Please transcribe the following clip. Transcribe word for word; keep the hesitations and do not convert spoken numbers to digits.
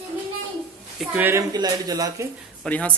Aquarium की light जला के और यहाँ।